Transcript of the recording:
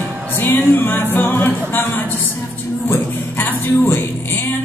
In my phone, I might just have to wait, and.